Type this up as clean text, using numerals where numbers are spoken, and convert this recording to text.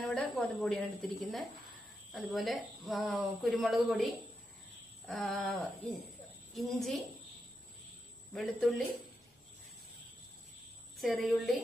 ഇവിടെ ഗോതമ്പ് പൊടിയാണ് എടുത്തിരിക്കുന്നത്. അതുപോലെ കുരുമുളക് പൊടി, ഇഞ്ചി, വെളുത്തുള്ളി, ചെറിയുള്ളി.